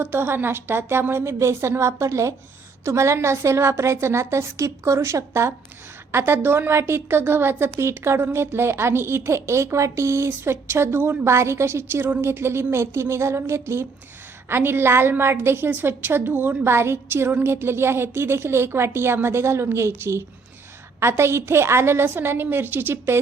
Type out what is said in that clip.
होतो हा नाश्ता, त्यामुळे मी बेसन वापरले. तुम्हाला नसेल वापरायचं ना तर स्किप करू शकता. आता 2 वाटी इतकं गव्हाचं पीठ काढून घेतलंय आणि इथे 1 वाटी स्वच्छ धुवून बारीक अशी चिरून घेतलेली मेथी मी घालून घेतली आणि लाल माठ देखील स्वच्छ धुवून बारीक चिरून घेतलेली आहे, ती देखील 1 वाटी यामध्ये घालून घ्यायची. आता इथे आलं लसूण आणि मिरचीची पेस्ट.